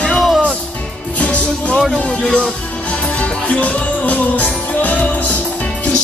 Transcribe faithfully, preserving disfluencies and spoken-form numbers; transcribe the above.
Ποιος, ποιος, μόνο μου ποιος. Ποιος, ποιος, ποιος.